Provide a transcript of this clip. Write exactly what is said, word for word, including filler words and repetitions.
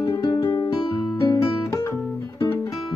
(no speech)